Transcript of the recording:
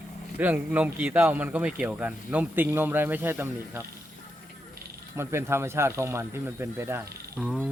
เรื่องนมกี่เต้ามันก็ไม่เกี่ยวกัน นมติ่งนมอะไรไม่ใช่ตำหนิครับ มันเป็นธรรมชาติของมันที่มันเป็นไปได้ อ๋อ